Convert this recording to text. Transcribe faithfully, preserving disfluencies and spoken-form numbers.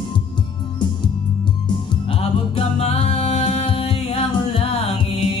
Abot kamay ang langit.